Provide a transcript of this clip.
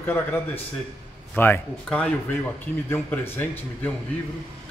Quero agradecer. Vai. O Caio veio aqui, me deu um presente, me deu um livro.